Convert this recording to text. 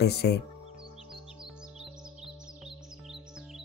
PC.